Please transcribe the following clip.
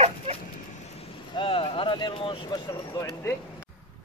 أرى لي ال manche باش نردو عندي.